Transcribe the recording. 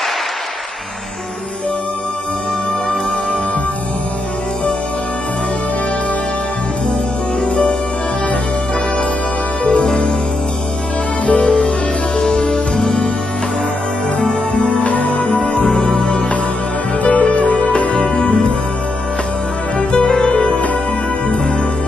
(no speech)